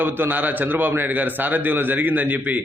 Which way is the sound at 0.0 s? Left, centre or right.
Right.